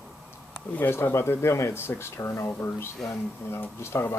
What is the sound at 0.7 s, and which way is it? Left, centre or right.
Speech, left.